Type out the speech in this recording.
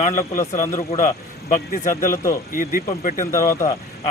గాండ్ల కులస్తులందరూ కూడా భక్తి శ్రద్ధలతో ఈ దీపం పెట్టిన తర్వాత.